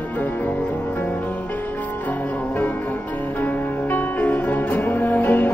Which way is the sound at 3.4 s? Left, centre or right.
Left.